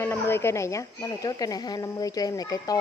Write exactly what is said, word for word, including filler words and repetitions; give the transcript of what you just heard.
Năm mươi cây này nhá, bác nào chốt cây này hai năm mươi cho em này, cây to.